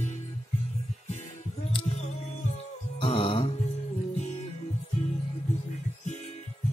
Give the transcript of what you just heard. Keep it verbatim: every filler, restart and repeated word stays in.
A.